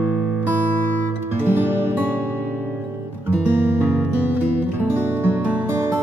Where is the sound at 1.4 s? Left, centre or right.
Right.